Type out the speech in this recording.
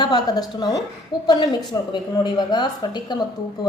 ಭಾಗದಷ್ಟು ನಾವು ಉಪ್ಪನ್ನು ಮಿಕ್ಸ್ ಮಾಡ್ಕೋಬೇಕು. ನೋಡಿ, ಇವಾಗ ಸ್ಫಟಿಕ ಮತ್ತು ಉಪ್ಪು.